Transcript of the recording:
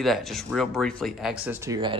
That just real briefly, access to your attic.